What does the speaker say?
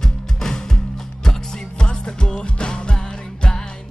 Kaksi vastakohtaa väärinpäin.